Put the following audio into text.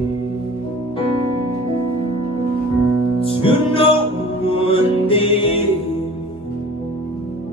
To no one there.